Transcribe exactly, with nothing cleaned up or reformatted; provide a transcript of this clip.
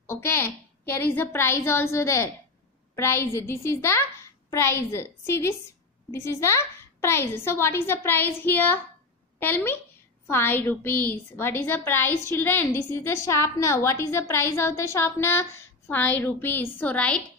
Okay, here is the price also there. Price. This is the price. See this? This is the price. So what is the price here? Tell me. five rupees. What is the price, children? This is the sharpener. What is the price of the sharpener? five rupees. So write.